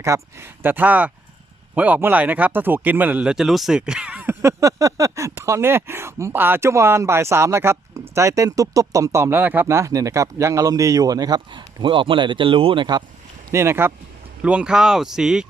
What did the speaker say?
ครับ แต่ถ้า หวยออกเมื่อไหร่นะครับ ถ้าถูกกินเมื่อไหร่เราจะรู้สึก ตอนนี้ ช่วงประมาณบ่าย 3นะครับ ใจเต้นตุ๊บตุ๊บต่อมต่อมๆแล้วนะครับนะเนี่ยนะครับยังอารมณ์ดีอยู่นะครับหวยออกเมื่อไหร่เราจะรู้นะครับ นี่นะครับ รวงข้าวสี